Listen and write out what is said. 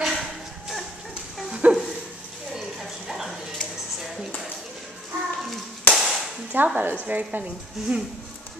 You don't need to capture that on video necessarily, but you know. Tal thought it was very funny.